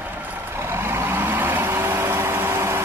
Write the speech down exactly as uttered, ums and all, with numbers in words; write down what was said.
(no speech)